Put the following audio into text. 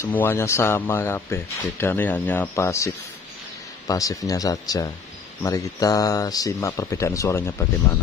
Semuanya sama kabeh, bedanya hanya pasifnya saja. Mari kita simak perbedaan suaranya bagaimana.